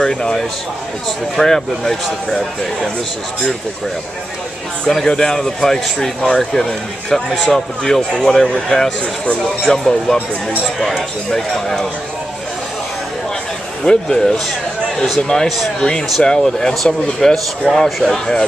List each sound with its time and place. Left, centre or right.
0.0 s speech: centre
1.4 s speech: centre
5.0 s speech: centre
11.3 s speech: centre
13.8 s speech: centre
15.4 s speech: centre
15.8 s speech: centre